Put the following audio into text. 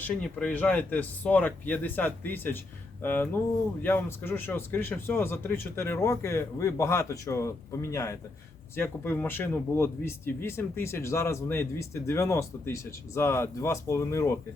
Машині проїжджаєте 40-50 тисяч. Ну, я вам скажу, що, скоріше всього, за 3-4 роки ви багато чого поміняєте. Я купив машину, було 208 тисяч, зараз в неї 290 тисяч за 2,5 роки.